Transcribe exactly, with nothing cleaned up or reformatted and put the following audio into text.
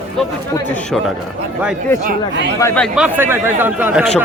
পঁচিশশো টাকা। ভাই তেইশশো টাকা। ভাই ভাই বাপ ভাই ভাই যান যান। একশো।